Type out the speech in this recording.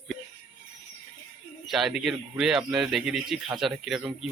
চারিদিকের ঘুরে আপনাদের দেখিয়ে দিচ্ছি খাঁচাটা কীরকম কি।